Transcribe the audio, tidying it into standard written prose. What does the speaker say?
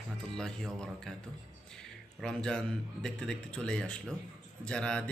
রহমতুল্লাহি ওবরাকাত। রমজান দেখতে দেখতে চলেই আসলো। যারা